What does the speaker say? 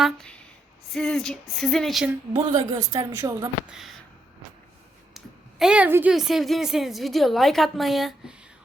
Sizin için bunu da göstermiş oldum. Eğer videoyu sevdiyseniz video like atmayı,